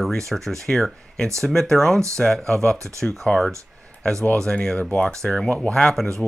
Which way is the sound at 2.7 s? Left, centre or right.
Right.